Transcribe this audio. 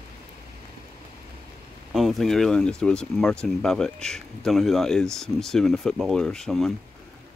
Only thing I really interested was Martin Babic. Don't know who that is. I'm assuming a footballer or someone.